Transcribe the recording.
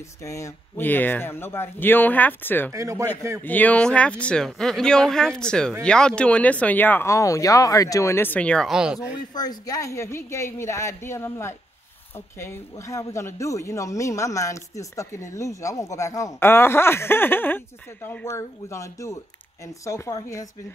Scam. We never scam nobody here. You don't have to. Ain't nobody came forward. You don't have to. You don't have to. Y'all doing this on your own. Y'all are doing this on your own. When we first got here, he gave me the idea, and I'm like, okay, well, how are we going to do it? You know, me, my mind is still stuck in illusion. I won't go back home. But he just said, don't worry, we're going to do it. And so far, he has been.